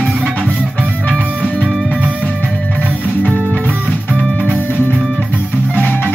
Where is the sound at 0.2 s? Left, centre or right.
Centre.